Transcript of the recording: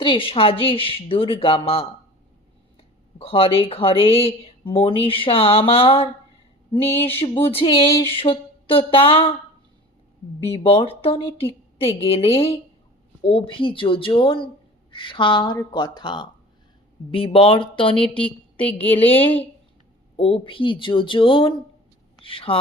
সাজিস দুর্গা মা। ঘরে ঘরে মনীষা আমার, নিস বুঝে এই সত্যতা। বিবর্তনে টিকতে গেলে অভিযোজন সার কথা। বিবর্তনে টিকতে গেলে অভিযোজন।